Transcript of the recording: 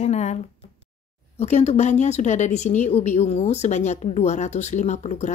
Channel. Oke, untuk bahannya sudah ada di sini ubi ungu sebanyak 250 gram.